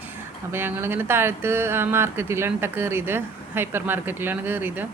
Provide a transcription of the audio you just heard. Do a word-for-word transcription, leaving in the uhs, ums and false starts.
അപ്പോൾ ഞങ്ങളിങ്ങനെ താഴത്ത് മാർക്കറ്റിലാണ് കേട്ടോ കയറിയത്, ഹൈപ്പർ മാർക്കറ്റിലാണ് കയറിയത്.